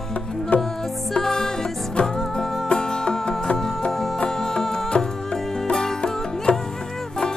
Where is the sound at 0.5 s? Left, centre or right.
Left.